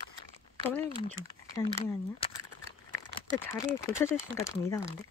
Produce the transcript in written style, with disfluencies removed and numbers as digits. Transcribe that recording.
꺼내는 중. 잠시만요. 근데 다리에 걸쳐져 있으니까 좀 이상한데?